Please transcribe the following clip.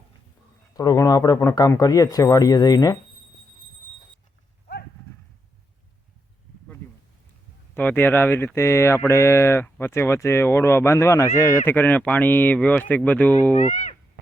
થોડું ઘણું આપણે પણ કામ કરીએ જ છે વાડીએ જઈને. તો અત્યારે આવી રીતે આપણે વચ્ચે વચ્ચે ઓળવા બાંધવાના છે, જેથી કરીને પાણી વ્યવસ્થિત બધું.